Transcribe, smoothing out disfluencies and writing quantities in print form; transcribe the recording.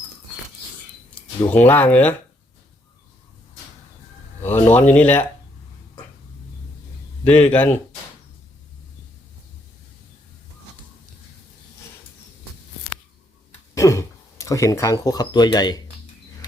อยู่ข้างล่างเลยนะ เออนอนอยู่นี่แหละ ดื้อกัน เขาเห็นคางคกครับตัวใหญ่